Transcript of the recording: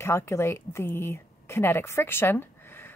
Calculate the kinetic friction.